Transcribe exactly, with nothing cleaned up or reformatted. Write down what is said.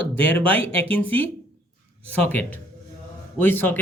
দেড় বাই এক ইঞ্চি সকেট, ওই সকেট।